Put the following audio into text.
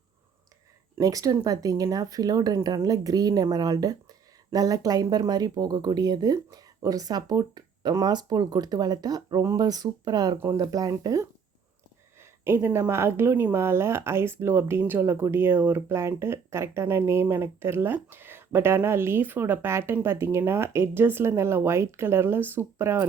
Next one பார்த்தீங்கன்னா ஃபிலோடென்ட்ரானில் green Emerald, நல்லா climber மாதிரி போகக்கூடியது. ஒரு சப்போர்ட் மாஸ் போல் கொடுத்து வளர்த்தா ரொம்ப சூப்பராக இருக்கும் இந்த பிளான்ட்டு. இது நம்ம அக்லோனிமாவில் ஐஸ் ப்ளூ அப்படின்னு சொல்லக்கூடிய ஒரு பிளான்ட்டு. கரெக்டான நேம் எனக்கு தெரில. பட் ஆனால் லீஃபோட பேட்டர்ன் பார்த்திங்கன்னா எட்ஜஸில் நல்லா ஒயிட் கலரில் சூப்பராக.